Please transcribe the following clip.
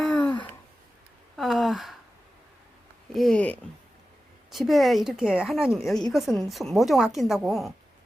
예, 집에 이렇게 하나님, 이것은 모종 아낀다고.